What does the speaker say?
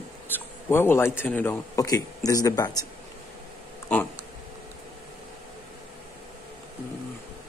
Where will I turn it on? Okay, this is the button on.